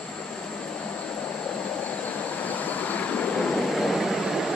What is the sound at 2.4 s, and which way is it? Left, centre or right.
Vehicle, left.